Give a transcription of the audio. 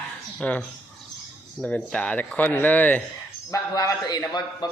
อ้าว บ่เป็นตาจักคนเลย บักว่าตัวเองนะบ่